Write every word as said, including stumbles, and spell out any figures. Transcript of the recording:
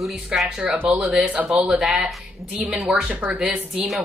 Booty scratcher, Ebola this, Ebola that, demon worshiper this, demon